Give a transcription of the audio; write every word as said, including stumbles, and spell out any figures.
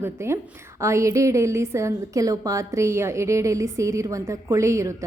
ಆಗುತ್ತೆ. ಆ ಎಡೆ ಎಡೆಯಲ್ಲಿ ಸ ಕೆಲವು ಪಾತ್ರೆಯ ಎಡೆ ಎಡೆಯಲ್ಲಿ ಸೇರಿರುವಂಥ ಕೊಳೆ ಇರುತ್ತೆ.